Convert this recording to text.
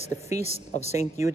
The Feast of St.